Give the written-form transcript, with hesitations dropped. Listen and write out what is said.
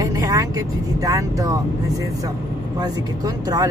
Neanche più di tanto, nel senso quasi che controlla.